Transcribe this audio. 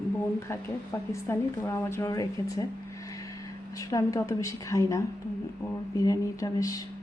বোন থাকে পাকিস্তানি, তো ওরা আমার জন্য রেখেছে। আসলে আমি তো অত বেশি খাই না, তো ওর বিরিয়ানিটা বেশ।